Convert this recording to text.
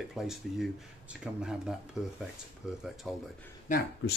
Place for you to come and have that perfect, perfect holiday. Now,